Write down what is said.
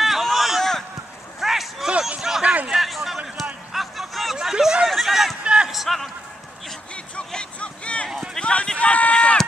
Touch, bang.